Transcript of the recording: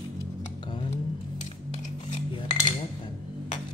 Kan biar kelihatan.